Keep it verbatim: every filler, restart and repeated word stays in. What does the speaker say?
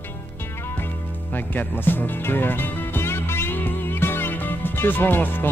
I get myself clear. This one was